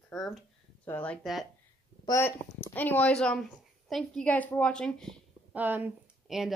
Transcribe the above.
curved, so I like that. But anyways, thank you guys for watching. And